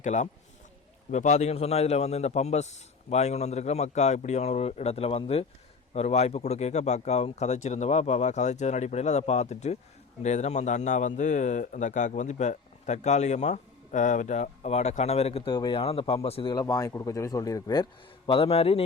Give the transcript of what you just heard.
இருக்கலாம். இப்போ பார்த்தீங்கன்னு சொன்னால் இதில் வந்து இந்த பம்பஸ் வாங்கி கொண்டு வந்திருக்கிற அக்கா இப்படியான ஒரு இடத்துல வந்து ஒரு வாய்ப்பு கொடுக்க அப்போ அக்காவும் கதைச்சிருந்தவா. அப்போ அவள் கதைச்சதன் அடிப்படையில் அதை பார்த்துட்டு இன்றைய தினம் அந்த அண்ணா வந்து அந்த அக்காவுக்கு வந்து இப்போ தற்காலிகமாக அவட கணவருக்கு தேவையான அந்த பம்பஸ் இதுகளை வாங்கி கொடுக்க சொல்லியிருக்கிறார். இப்போ அதே மாதிரி.